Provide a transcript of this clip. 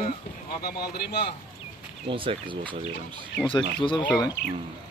Adam aldırayım. 18 bo'lsa beramiz. 18 bo'lsa bitadi.